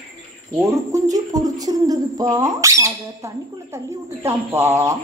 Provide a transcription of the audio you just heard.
ஒரு குஞ்சு பொரிச்சிருந்ததுப்பா, அதை தண்ணிக்குள்ளே தள்ளி விட்டுட்டான்ப்பா.